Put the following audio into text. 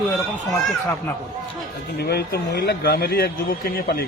এরকম সমাজকে খারাপ না করে। একজন বিবাহিত মহিলা গ্রামেরই এক যুবককে নিয়ে পালিয়ে।